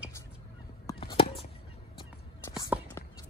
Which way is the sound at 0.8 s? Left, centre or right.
Centre.